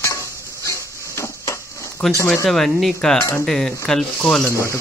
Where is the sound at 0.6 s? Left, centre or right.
Left.